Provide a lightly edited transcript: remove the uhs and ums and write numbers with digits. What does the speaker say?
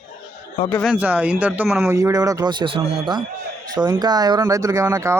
Okay friends, ఇంతటితో మనం ఈ వీడియో కూడా క్లోజ్ చేస్తున్నాం అనమాట. సో ఇంకా ఎవరైనా రైతులకు ఏమైనా కావాలి.